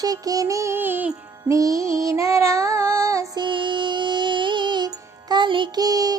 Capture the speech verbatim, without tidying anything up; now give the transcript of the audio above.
కౌశికిని మీనరాశి కలికి.